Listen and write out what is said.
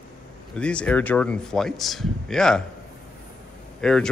Are these Air Jordan flights? Yeah. Air